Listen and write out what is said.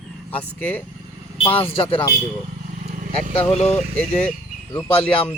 আজকে 5 জাতের আম দেব। একটা হলো এই যে রূপালী আম।